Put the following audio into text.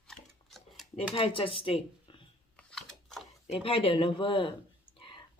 ได้ไพ่ Justice ได้ไพ่ The Lover.